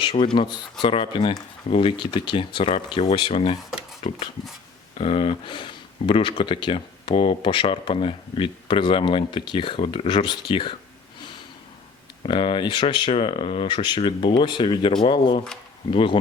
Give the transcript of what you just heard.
Видно царапини, великі такі царапки, ось вони тут, брюшко таке пошарпане від приземлень таких от жорстких. І що ще відбулося? Відірвало двигун.